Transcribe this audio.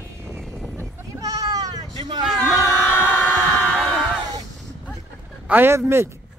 I have make.